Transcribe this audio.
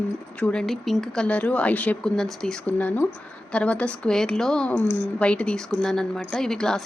చూడండి, pink colour I shape kundans తీసుకున్నాను. తర్వాత స్క్వేర్లో వైట్ తీసుకున్నాను అనమాట. ఇవి గ్లాస్.